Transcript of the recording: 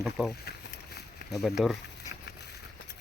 Ano pa, oh. Labador.